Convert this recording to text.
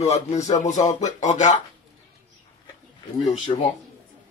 Administration, mo sọ pé, "Ọ̀gá, èmi ò ṣe mọ́."